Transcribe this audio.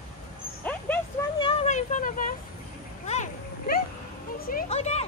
Eh, there's one here right in front of us. Where? There, you see? Oh, there.